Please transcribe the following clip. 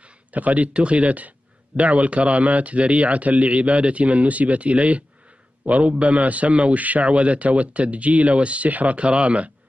فقد اتخذت دعوى الكرامات ذريعة لعبادة من نسبت إليه، وربما سموا الشعوذة والتدجيل والسحر كرامة.